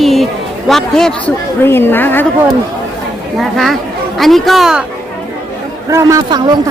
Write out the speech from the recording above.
วัดเทพสุรินทร์นะคะทุกคน นะคะ อันนี้ก็ เรามาฝั่งลง